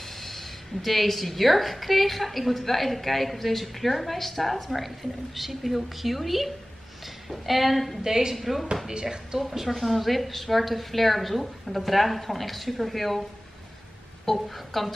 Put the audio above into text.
Deze jurk gekregen. Ik moet wel even kijken of deze kleur mij staat. Maar ik vind hem in principe heel cutie. En deze broek, die is echt top. Een soort van rib zwarte flare broek. Maar dat draag ik gewoon echt super veel op kantoor.